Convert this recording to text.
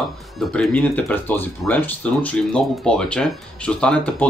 Да преминете през този проблем, ще сте научили много повече, ще останете по